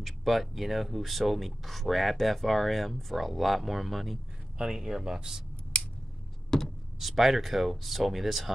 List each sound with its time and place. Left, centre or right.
0.0 s speech: centre
4.6 s speech: centre
6.5 s a sound: centre
7.0 s speech: centre